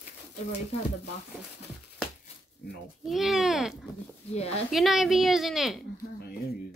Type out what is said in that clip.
Bro, you got the box this time. No. Yeah. Yes. You're not even using it. I am using.